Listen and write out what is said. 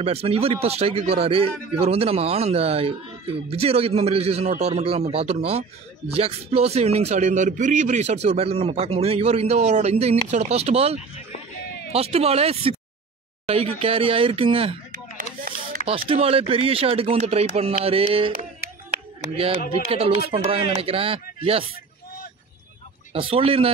Batsman. இவர் இப்போ ஸ்ட்ரைக்குக்கு வராரு. இவர் வந்து நம்ம ஆனந்த விஜய் ரோஹித் மெமோரியல் சீசனோட டோர்னமெண்ட்டில் நம்ம பார்த்துருந்தோம். எக்ஸ்ப்ளோசிவ் இன்னிங்ஸ் ஆடி இருந்தார். பெரிய பெரிய ஷாட்ஸ் ஒரு பேட்டில் நம்ம பார்க்க முடியும். இவர் இந்த ஓவரோட இந்த இன்னிங்ஸோட ஃபர்ஸ்ட் பாலே சிக்ஸ் கைக்கு கேரி ஆயிருக்குங்க. ஃபர்ஸ்ட் பாலே பெரிய ஷாட்டுக்கு வந்து ட்ரை பண்ணாரு. இங்கே விக்கெட்டை லூஸ் பண்ணுறாங்கன்னு நினைக்கிறேன். எஸ், நான் சொல்லியிருந்தேன்.